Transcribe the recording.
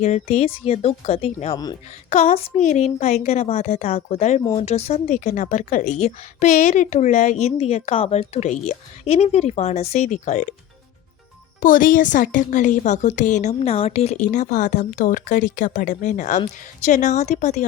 தேசிய துக்க தினம். காஷ்மீரின் பயங்கரவாத தாக்குதல், 3 சந்தேக நபர்களை பெயரிட்டுள்ள இந்திய காவல்துறை. இனி விரிவான செய்திகள். புதிய சட்டங்களை வகுத்தேனும் நாட்டில் இனவாதம் தோற்கடிக்கப்படும் என ஜனாதிபதி.